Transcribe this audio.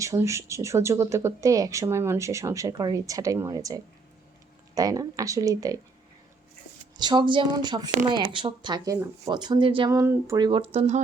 সহ্য করতে করতে একসময় মানুষের সংসার করার ইচ্ছাটাই মরে যায়, তাই না? আসলেই তাই। শখ যেমন সবসময় এক শখ থাকে না, পছন্দের যেমন পরিবর্তন হয়।